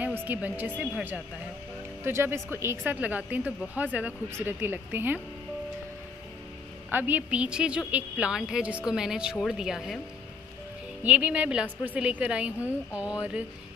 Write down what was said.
उसकी बंचेस से भर जाता है। तो जब इसको एक साथ लगाते हैं तो बहुत ज़्यादा खूबसूरती लगते हैं। अब ये पीछे जो एक प्लांट है जिसको मैंने छोड़ दिया है, ये भी मैं बिलासपुर से लेकर आई हूँ और।